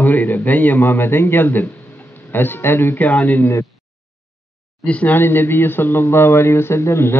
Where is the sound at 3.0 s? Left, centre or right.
Left.